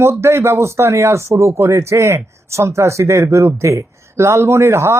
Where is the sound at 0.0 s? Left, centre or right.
Right.